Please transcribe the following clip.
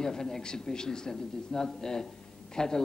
Of an exhibition is that it is not a catalog.